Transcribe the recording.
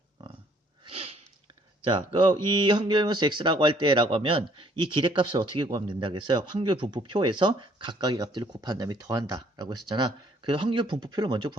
자, 이 확률변수 x라고 할 때라고 하면 이 기대값을 어떻게 구하면 된다고 했어요? 확률 분포표에서 각각의 값들을 곱한 다음에 더한다 라고 했었잖아. 그래서 확률 분포표를 먼저.